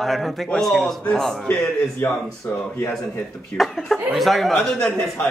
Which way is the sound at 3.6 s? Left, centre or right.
Centre.